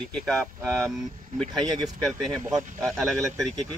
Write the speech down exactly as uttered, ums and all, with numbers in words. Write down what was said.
तरीके का मिठाइयाँ गिफ्ट करते हैं, बहुत अलग अलग तरीके की।